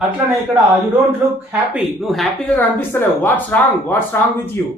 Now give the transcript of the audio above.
అట్లనే ఇక్కడ you don't look happy, నువ్వు హ్యాపీగా కనిపిస్తలేవు. What's wrong? What's wrong with you?